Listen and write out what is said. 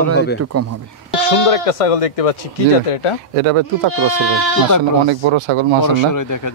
একটু কম হবে। খুব সুন্দর একটা ছাগল দেখতে পাচ্ছি, কি জাতের এটা? এটা ভাই তুতা ক্রসের ভাই, মাশাআল্লাহ অনেক বড় ছাগল মাশাআল্লাহ।